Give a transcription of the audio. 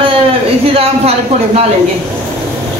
इसी तरह हम सारे पकौड़े बना लेंगे।